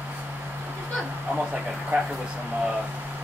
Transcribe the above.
It's good. Almost like a cracker with some.